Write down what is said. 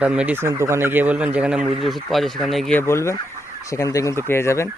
মেডিসিনের দোকানে গিয়ে বলবেন, যেখানে মুরগির ওষুধ পাওয়া যায় সেখানে গিয়ে বলবেন, সেখান থেকে কিন্তু পেয়ে যাবেন।